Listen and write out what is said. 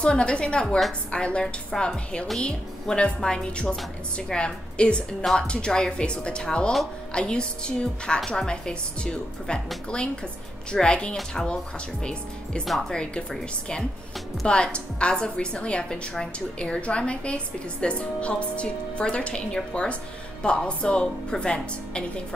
So another thing that works, I learned from Haley, one of my mutuals on Instagram, is not to dry your face with a towel. I used to pat dry my face to prevent wrinkling because dragging a towel across your face is not very good for your skin. But as of recently, I've been trying to air dry my face because this helps to further tighten your pores, but also prevent anything from